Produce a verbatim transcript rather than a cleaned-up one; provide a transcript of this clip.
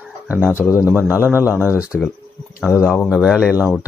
நான் சொல்கிறது இந்த மாதிரி நல்ல நல்ல அனலிஸ்ட்டுகள், அதாவது அவங்க வேலையெல்லாம் விட்டு.